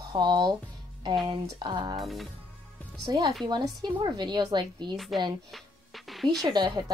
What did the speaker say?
Haul. And so yeah, if you want to see more videos like these, then be sure to hit